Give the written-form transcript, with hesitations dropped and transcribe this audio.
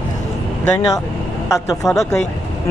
Dahil na at the father kay.